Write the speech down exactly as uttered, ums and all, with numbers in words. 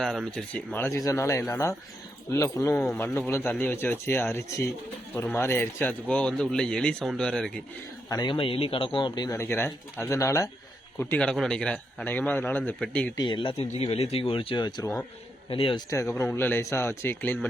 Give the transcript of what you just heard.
ஆரம்பிச்சிருச்சு. மழை சீசன்னால என்னன்னா உள்ளே ஃபுல்லும் மண் ஃபுல்லும் தண்ணி வச்சு வச்சு அரிச்சு ஒரு மாதிரி ஆயிடுச்சு. அது போக வந்து உள்ளே எலி சவுண்டு வேறு இருக்குது. அநேகமாக எலி கிடக்கும் அப்படின்னு நினைக்கிறேன். அதனால குட்டி கிடக்கும்னு நினைக்கிறேன் அநேகமாக. அதனால இந்த பெட்டி கிட்டி எல்லாத்தையும் தூக்கி வெளியே தூக்கி ஒழிச்சு வச்சுருவோம். வெளியே வச்சுட்டு அதுக்கப்புறம் உள்ளே லேசாக வச்சு க்ளீன் பண்ணி.